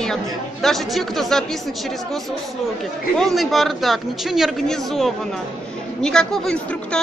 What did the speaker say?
Даже те, кто записан через госуслуги. Полный бардак, ничего не организовано. Никакого инструктажа.